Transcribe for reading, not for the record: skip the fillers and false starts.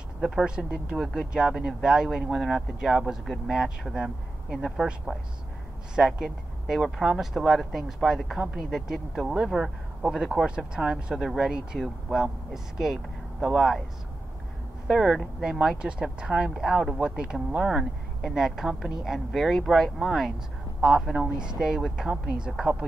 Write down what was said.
The person didn't do a good job in evaluating whether or not the job was a good match for them in the first place. Second, they were promised a lot of things by the company that didn't deliver over the course of time, so they're ready to, well, escape the lies. Third, they might just have timed out of what they can learn in that company, and very bright minds often only stay with companies a couple